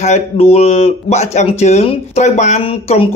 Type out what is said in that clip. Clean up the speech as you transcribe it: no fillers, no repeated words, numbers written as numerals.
ហេតុដួលបាក់ឆ្អឹងជើងត្រូវបានក្រុម